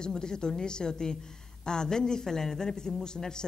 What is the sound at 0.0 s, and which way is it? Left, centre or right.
A woman's voice, centre.